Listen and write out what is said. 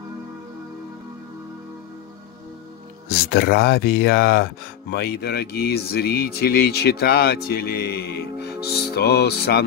Здравия, мои дорогие зрители и читатели! Стос.